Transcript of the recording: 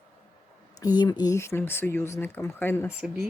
Їм і їхнім союзникам. Хай на собі.